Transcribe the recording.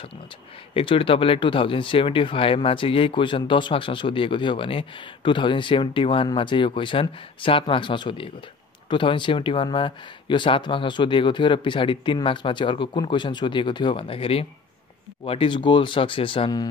सक्नुहुन्छ। एकचोटि तपाईँलाई 2075मा चाहिँ यही क्वेसन 10 मार्क्समा सोधिएको थियो भने 2071मा चाहिँ यो क्वेसन 7 मार्क्समा सोधिएको थियो। 2071मा यो 7 मार्क्समा सोधिएको थियो र पछाडि 3 मार्क्समा चाहिँ अर्को कुन क्वेसन सोधिएको थियो भन्दाखेरि what is goal succession?